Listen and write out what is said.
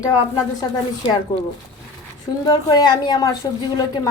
এটাও আপনাদের সাথে আমি শেয়ার করব। সুন্দর করে আমি আমার সবজিগুলোকে।